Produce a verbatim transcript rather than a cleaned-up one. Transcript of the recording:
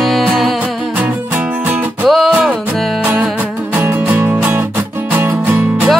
Oh, não.